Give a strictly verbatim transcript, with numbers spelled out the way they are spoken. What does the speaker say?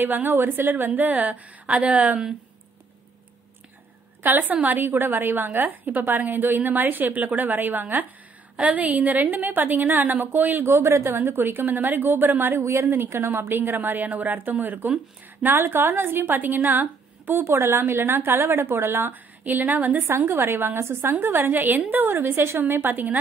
வரைவாங்க. ஒரு சிலர் வந்து அதை கலசம் மாதிரி கூட வரைவாங்க. இப்போ பாருங்க, இதோ இந்த மாதிரி ஷேப்ல கூட வரைவாங்க. அதாவது இந்த ரெண்டுமே பார்த்தீங்கன்னா நம்ம கோயில் கோபுரத்தை வந்து குறிக்கும். இந்த மாதிரி கோபுரம் மாதிரி உயர்ந்து நிற்கணும் அப்படிங்கிற மாதிரியான ஒரு அர்த்தமும் இருக்கும். நாலு கார்னர்ஸ்லையும் பார்த்தீங்கன்னா பூ போடலாம், இல்லைன்னா கலவடை போடலாம், இல்லைன்னா வந்து சங்கு வரைவாங்க. ஸோ சங்கு வரைஞ்ச எந்த ஒரு விசேஷமுமே பார்த்தீங்கன்னா.